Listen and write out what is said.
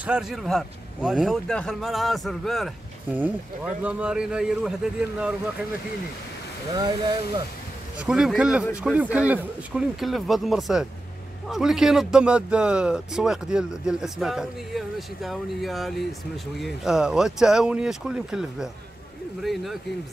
خارجين البحر والحوت داخل مع العصر البارح. وهاد la marina هي الوحدة ديال النهار وباقي ما كاينين. لا اله الا الله. شكون اللي مكلف بهذا المرسى؟ شكون اللي كينظم هذا التسويق ديال الأسماك؟ تعاونية ماشي تعاونية اللي اسمها شوية. وهاد التعاونية شكون اللي مكلف بها؟ كاين المرينه، كاين.